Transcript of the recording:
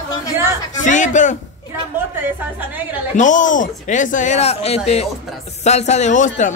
Sí, pero gran bote de salsa negra. No, esa era salsa de ostra.